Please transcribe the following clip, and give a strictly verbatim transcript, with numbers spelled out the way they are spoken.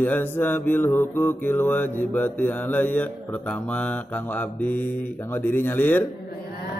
Ashabil huquqil wajibati alayya. Pertama kanggo abdi, kanggo diri nyalir.